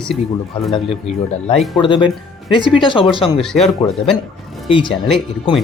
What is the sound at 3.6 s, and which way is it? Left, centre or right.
Speech, centre.